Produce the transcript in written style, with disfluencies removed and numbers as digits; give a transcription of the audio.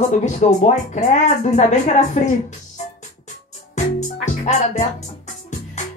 Do Beat do Boy, credo, ainda bem que era free. A cara dela.